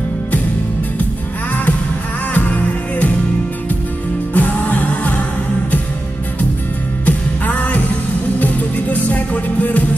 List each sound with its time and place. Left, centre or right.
2.3 s music: left
4.3 s music: left
7.1 s music: left